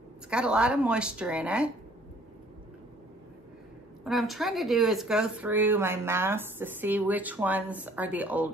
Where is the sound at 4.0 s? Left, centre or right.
Centre.